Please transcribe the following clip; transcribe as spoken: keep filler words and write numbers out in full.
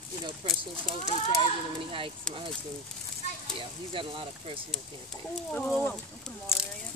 You know, personal stoves that he carries with him when he hikes. My husband, yeah, he's done a lot of personal camping. Whoa, whoa, whoa. Don't put them all in there yet.